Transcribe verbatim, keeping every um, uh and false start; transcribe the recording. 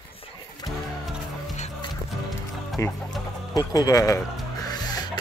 음, 코코가.